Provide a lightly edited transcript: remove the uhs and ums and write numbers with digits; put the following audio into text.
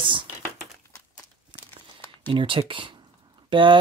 In your tick bag.